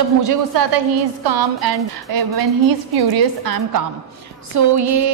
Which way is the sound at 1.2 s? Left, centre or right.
Right.